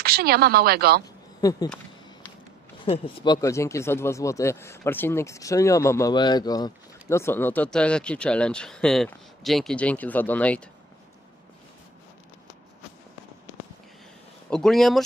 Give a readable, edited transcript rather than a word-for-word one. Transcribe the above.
Skrzynia ma małego. Spoko, dzięki za 2 złote. Marcinek, skrzynia ma małego. No co, no to taki challenge. Dzięki, dzięki za donate. Ogólnie może.